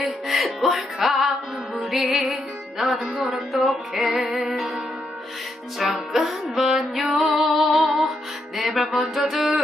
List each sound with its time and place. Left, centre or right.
0.0 s music: centre
5.8 s music: centre